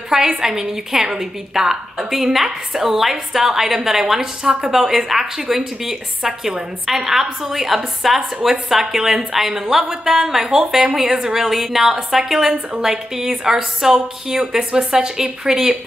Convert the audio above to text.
Price, I mean, you can't really beat that. The next lifestyle item that I wanted to talk about is actually going to be succulents. I'm absolutely obsessed with succulents. I am in love with them. My whole family is really. Now, succulents like these are so cute. This was such a pretty